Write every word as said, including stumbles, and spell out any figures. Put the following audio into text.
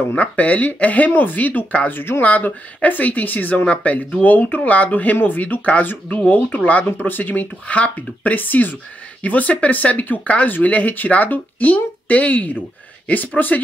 Na pele, é removido o cáseo de um lado, é feita incisão na pele do outro lado, removido o cáseo do outro lado, um procedimento rápido, preciso. E você percebe que o cáseo ele é retirado inteiro. Esse procedimento